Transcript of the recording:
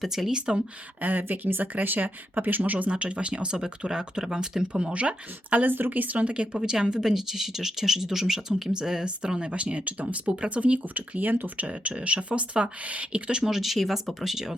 Specjalistą w jakimś zakresie. Papież może oznaczać właśnie osobę, która Wam w tym pomoże, ale z drugiej strony, tak jak powiedziałam, Wy będziecie się cieszyć dużym szacunkiem ze strony właśnie czy tam współpracowników, czy klientów, czy szefostwa i ktoś może dzisiaj Was poprosić o